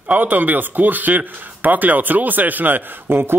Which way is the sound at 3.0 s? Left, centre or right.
Right.